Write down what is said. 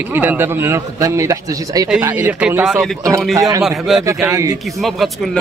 إذا دابا من هنا لقدام إذا احتاجيت اي قطعه إلكترونية مرحبا بك عندي كيف ما بغات تكون.